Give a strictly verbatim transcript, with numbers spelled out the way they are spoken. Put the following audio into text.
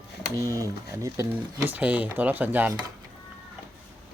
นี่อันนี้เป็น display ตัวรับสัญญาณ